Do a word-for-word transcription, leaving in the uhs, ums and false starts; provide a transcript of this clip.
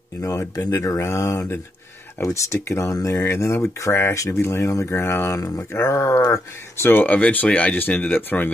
You know, I'd bend it around and I would stick it on there, and then I would crash and it'd be laying on the ground. I'm like, argh. So eventually I just ended up throwing